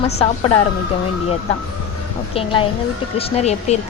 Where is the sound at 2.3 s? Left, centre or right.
Centre.